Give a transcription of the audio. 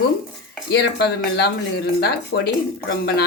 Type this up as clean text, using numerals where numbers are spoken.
ஈரப்பதம் இல்லாமல் இருந்தால் பொடி ரொம்ப நாள்.